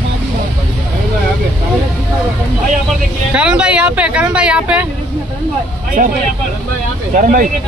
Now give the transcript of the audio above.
करण भाई यहाँ पे, करण भाई यहाँ पे, करण भाई।